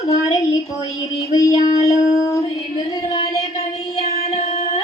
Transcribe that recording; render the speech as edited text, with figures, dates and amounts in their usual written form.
వారెళ్ళిపోయిరి ఉయ్యాలో. ఇల్లు నిలవలేక వియ్యాలో.